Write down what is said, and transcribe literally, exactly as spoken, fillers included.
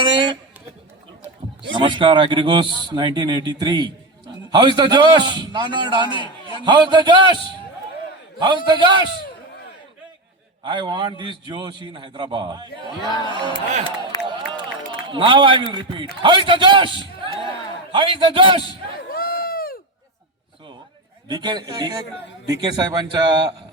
नमस्कार Agrigos nineteen eighty three. How is the josh? Nana Dane. How is the josh? How is the josh? I want this josh in Hyderabad. Now I will repeat. How is the josh? How is the josh? So D K D K साहेबांच्या.